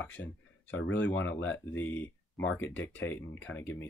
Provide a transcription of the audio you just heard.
So I really want to let the market dictate and kind of give me